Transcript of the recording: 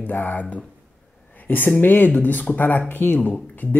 Cuidado. Esse medo de escutar aquilo que